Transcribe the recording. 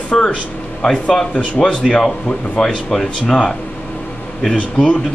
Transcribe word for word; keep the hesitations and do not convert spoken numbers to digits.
First, I thought this was the output device, but it's not. It is glued to